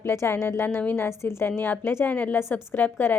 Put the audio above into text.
आपल्या चॅनलला नवीन असतील त्यांनी आपल्या चॅनलला सबस्क्राईब करायला.